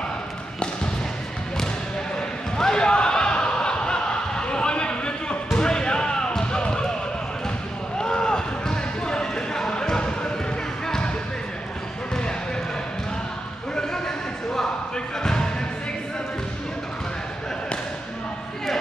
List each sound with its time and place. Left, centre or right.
2.1 s basketball bounce: centre
8.0 s basketball bounce: centre
13.7 s a sound: centre
15.2 s music: centre